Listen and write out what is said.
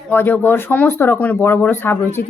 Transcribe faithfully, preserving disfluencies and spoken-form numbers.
অজগর, সমস্ত রকমের বড় বড় সাপ রয়েছে।